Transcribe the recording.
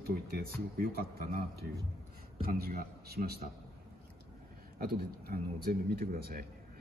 といてすごく良かったなという感じがしました。後で全部見てください。